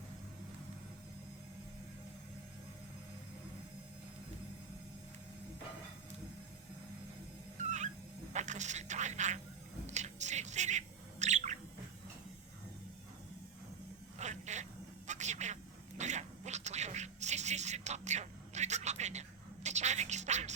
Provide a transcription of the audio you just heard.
Bakın Anne. Senin. Anne, bakayım ya. Maya, bıktırıyor. Sessiz patlıyor. Duydun mu beni? İçermek ister misin?